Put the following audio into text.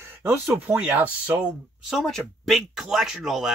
It comes to a point you have so much a big collection and all that.